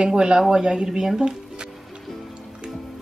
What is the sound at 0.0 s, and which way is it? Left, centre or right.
Speech, right.